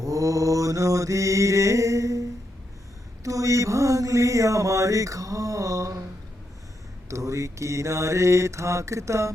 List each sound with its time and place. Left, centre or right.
0.0 s mantra: right
3.2 s mantra: right
7.1 s mantra: right